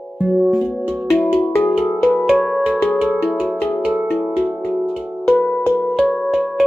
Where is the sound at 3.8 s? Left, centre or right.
Centre.